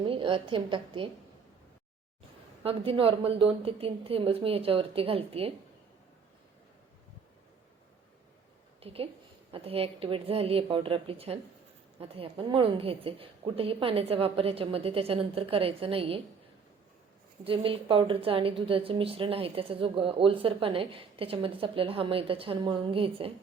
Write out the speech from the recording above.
मी थेंब टाकते. अगदी नॉर्मल 2 ते 3 थेंबच मी ह्याच्यावरती घालते. ठीक आहे, आता हे ॲक्टिवेट झाली आहे पावडर आपली छान. आता हे आपण मळून घ्यायचे. कुठेही पाण्याचा वापर ह्याच्यामध्ये त्याच्यानंतर करायचा नाही आहे. जे मिल्क पावडरचं आणि दुधाचं मिश्रण आहे त्याचा जो ओलसरपणा आहे त्याच्यामध्येच आपल्याला हा मैदा छान मळून घ्यायचा आहे.